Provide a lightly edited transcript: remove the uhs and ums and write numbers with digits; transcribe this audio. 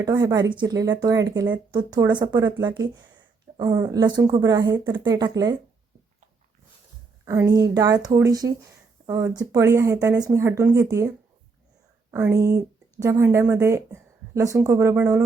आहे बारीक चिरलेला तो ॲड केला आहे. तो थोडासा परतला की लसूण खोबरं आहे तर ते टाकलं आहे. आणि डाळ थोडीशी जी पळी आहे त्यानेच मी हटून घेते आहे. आणि ज्या भांड्यामध्ये लसूण खोबरं बनवलं.